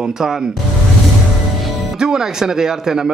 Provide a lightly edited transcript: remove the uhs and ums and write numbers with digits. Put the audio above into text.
Doontaan. Wanaagsan khiyaarteena.